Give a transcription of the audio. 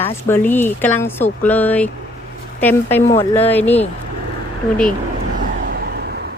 ราสเบอร์รี่กำลังสุกเลย เต็มไปหมดเลยนี่ ดูดิ